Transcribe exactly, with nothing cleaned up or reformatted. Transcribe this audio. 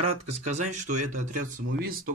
Кратко сказать, что это отряд самоубийц.